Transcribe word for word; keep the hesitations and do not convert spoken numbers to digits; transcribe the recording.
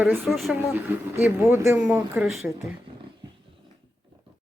Пересушимо і будемо кришити.